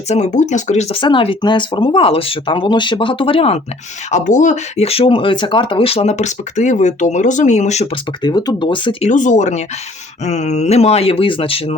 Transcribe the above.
Це майбутнє, скоріш за все, навіть не сформувалося, що там воно ще багатоваріантне. Або якщо ця карта вийшла на перспективи, то ми розуміємо, що перспективи тут досить ілюзорні, немає визначеного.